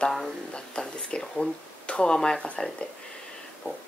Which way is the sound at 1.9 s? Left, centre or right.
Left.